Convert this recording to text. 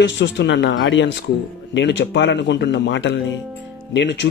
Videos చూస్తున్న నా ఆడియన్స్కు నేను చెప్పాలనుకుంటున్న మాటల్ని నేను.